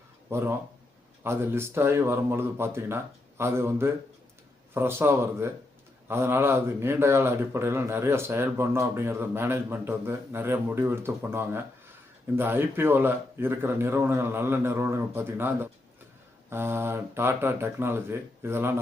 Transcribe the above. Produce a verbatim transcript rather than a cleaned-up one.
வரும். அது லிஸ்ட் ஆகி வரும்பொழுது பார்த்திங்கன்னா அது வந்து ஃப்ரெஷ்ஷாக வருது. அதனால் அது நீண்ட கால அடிப்படையில் நிறைய செயல் பண்ணும் அப்படிங்கிறத மேனேஜ்மெண்ட் வந்து நிறைய முடிவு எடுத்து பண்ணுவாங்க. இந்த ஐபிஓவில் இருக்கிற நிறுவனங்கள், நல்ல நிறுவனங்கள் பார்த்திங்கன்னா இந்த டாடா டெக்னாலஜி இதெல்லாம்.